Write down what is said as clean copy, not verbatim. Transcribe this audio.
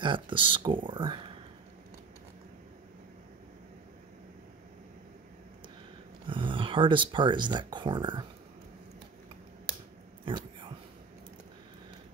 At the score. Hardest part is that corner. There we go.